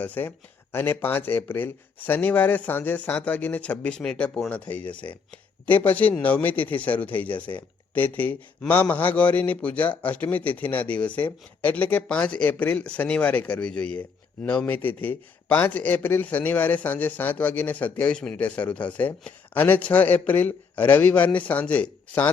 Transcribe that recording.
થશે અને 5 એપ્રિલ શનિવારે સાંજે 7:26 પૂર્ણ થઈ જશે. તે પછી નવમી તિથિ શરૂ થઈ જશે. તેથી મા મહાગૌરીની પૂજા અષ્ટમી તિથિના દિવસે એટલે કે 5 એપ્રિલ શનિવારે કરવી જોઈએ. નવમી તિથિ 5 એપ્રિલ શનિવારે સાંજે 7:27 શરૂ થશે અને 6 એપ્રિલ રવિવારની સાંજે 7.